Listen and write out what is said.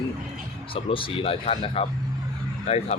สับปะรดสีหลายท่านนะครับ ได้ทำ